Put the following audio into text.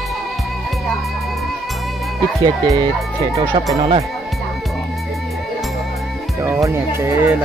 Ít thiệt thì thể trâu sắp phải nó này cho nhà chế.